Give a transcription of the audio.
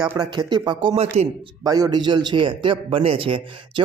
આપણા ખેતી પાકોમાંથી બાયોડીઝલ છે તે બને છે. જે.